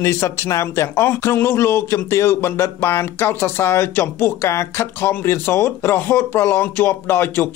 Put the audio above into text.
និស្សិតឆ្នើមទាំងអស់ក្នុងនោះលោកជំទាវបណ្ឌិតបានកោតសរសើរចំពោះការខិតខំរៀនសូត្ររហូតប្រឡងជាប់ដោយជោគ។